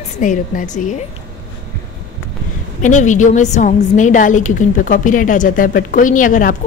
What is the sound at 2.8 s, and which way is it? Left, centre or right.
A woman's voice, left.